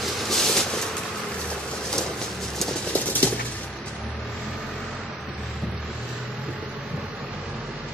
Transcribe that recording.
(no speech)